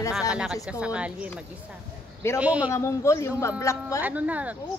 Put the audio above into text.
Makakalakad ka sa kalye mag-isa. Pero mo mga Mongol, yung black pa. Ano na, Oo,